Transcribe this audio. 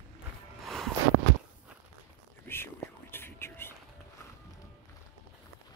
Let me show you its features.